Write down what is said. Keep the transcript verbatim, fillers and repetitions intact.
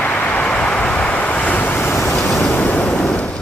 (no speech)